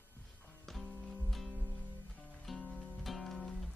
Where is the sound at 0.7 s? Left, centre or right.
Centre.